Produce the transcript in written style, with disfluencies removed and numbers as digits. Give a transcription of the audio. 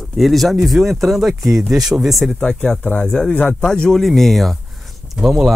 Ele já me viu entrando aqui. Deixa eu ver se ele está aqui atrás. Ele já está de olho em mim, ó. Vamos lá.